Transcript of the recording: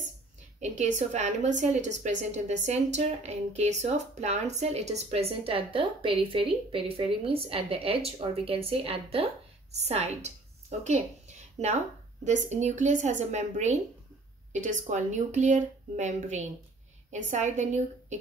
In case of animal cell, it is present in the center. In case of plant cell, it is present at the periphery. Periphery means at the edge, or we can say at the side. Okay. Now, this nucleus has a membrane. It is called nuclear membrane. Inside the